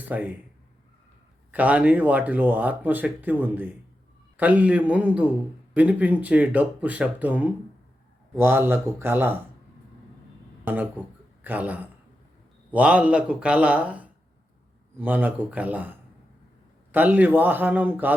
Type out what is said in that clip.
కానీ వాటిలో ఆత్మశక్తి ఉంది. తల్లి ముందు వినిపించే డప్పు శబ్దం వాళ్లకు కళ, మనకు కళ. వాళ్లకు కళ, మనకు కళ. తల్లి వాహనం కాదు.